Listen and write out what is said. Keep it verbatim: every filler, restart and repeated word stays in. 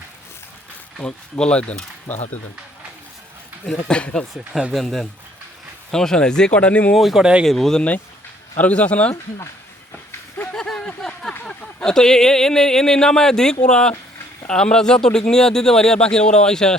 আমার গলায় দেন বা হাতে দেন। হ্যাঁ দেন দেন, সমস্যা নাই, যে কটা নিমু ওই কটা এগাইব, বুঝেন নাই? আরো কিছু আছে না? তো এ- এ- এনে এনে নামায় দিক ওরা, আমরা যতটুকু নিয়ে দিতে পারি, আর বাকি ওরা আইসা।